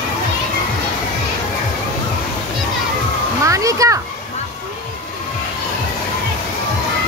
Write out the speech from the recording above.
Manvika.